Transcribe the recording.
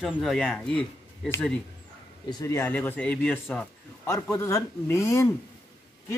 छ यहाँ, यी यसरी यसरी हालेको छ, एबिएस छ। अर्को त झन् मेन।